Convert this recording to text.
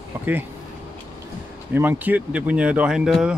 Okey. Memang cute dia punya door handle.